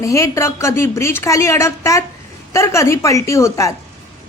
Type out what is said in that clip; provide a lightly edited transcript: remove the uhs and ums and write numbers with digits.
हे ट्रक कधी ब्रिज खाली अडकतात तर कधी पलटी होतात.